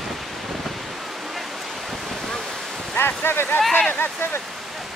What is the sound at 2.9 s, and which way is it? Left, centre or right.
Speech, left.